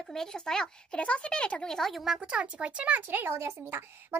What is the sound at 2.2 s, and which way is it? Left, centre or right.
Speech, right.